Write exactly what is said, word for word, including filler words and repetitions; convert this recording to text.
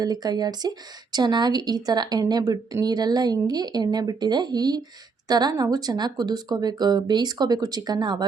ಕೈ ಆಡಿಸಿ ಚೆನ್ನಾಗಿ ಈ ಥರ ಎಣ್ಣೆ ಬಿಟ್ಟು, ನೀರೆಲ್ಲ ಹಿಂಗಿ ಎಣ್ಣೆ ಬಿಟ್ಟಿದೆ. ಈ ಥರ ನಾವು ಚೆನ್ನಾಗಿ ಕುದಿಸ್ಕೋಬೇಕು, ಬೇಯಿಸ್ಕೋಬೇಕು ಚಿಕನ್ನ. ಆವಾಗ.